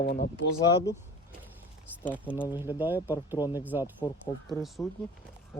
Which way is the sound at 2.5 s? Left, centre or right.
Centre.